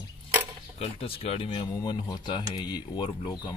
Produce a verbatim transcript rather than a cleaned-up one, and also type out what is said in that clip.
Cultus गाड़ी में अमूमन होता है ये ओवर ब्लो का।